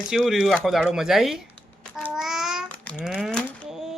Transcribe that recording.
કેવું રહ્યું આખો દાડો? મજા આવી? હમ.